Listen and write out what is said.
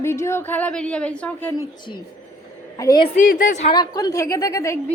Video খেলা বেরিয়ে যাবে, সব খেয়ে নিচ্ছি। আর এসিতে সারাক্ষণ থেকে থেকে দেখবি।